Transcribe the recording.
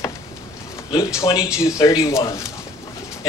Luke 22:31.